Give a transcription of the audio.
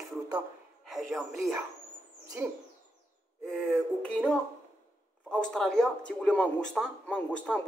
الفروطه حاجة مليحة، فهمتيني. وكاينه في استراليا تيقولوا mangostin. Mangostin.